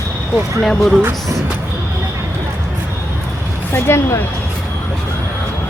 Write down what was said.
कोकण्या Buruj. Sajjangad.